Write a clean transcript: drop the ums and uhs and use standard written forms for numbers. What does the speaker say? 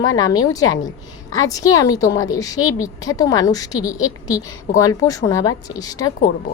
নামেও জানি। আজকে আমি তোমাদের সেই বিখ্যাত মানুষটিরই একটি গল্প শোনাবার চেষ্টা করব।